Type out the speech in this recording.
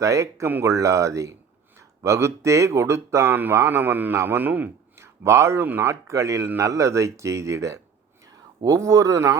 தயக்கம் கொள்ளாதே. வகுத்தே கொடுத்தான் வானவன் அவனும் வாழும் நாட்களில் நல்லதைச் செய்திட. ஒவ்வொரு.